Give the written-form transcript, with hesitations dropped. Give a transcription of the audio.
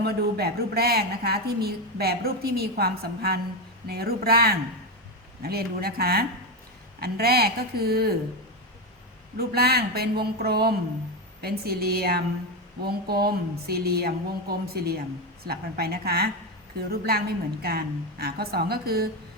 มาดูแบบรูปแรกนะคะ ที่มีแบบรูปที่มีความสัมพันธ์ในรูปร่าง นักเรียนดูนะคะ อันแรกก็คือ รูปร่างเป็นวงกลม เป็นสี่เหลี่ยม วงกลม สี่เหลี่ยม วงกลม สี่เหลี่ยม สลับกันไปนะคะ คือรูปร่างไม่เหมือนกันข้อ 2 ก็คือ